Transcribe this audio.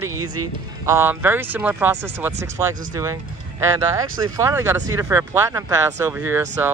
Easy. Very similar process to what Six Flags is doing. And I actually finally got a Cedar Fair Platinum Pass over here, so.